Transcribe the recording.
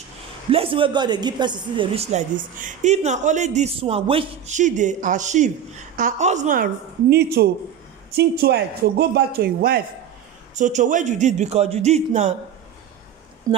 Blessing wey God dey give person still dey reach like this. If na only this one wey she dey achieve, her husband need to think twice to go back to him wife, to throway Judith, because Judith na.